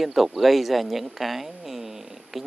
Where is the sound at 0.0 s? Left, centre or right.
Centre.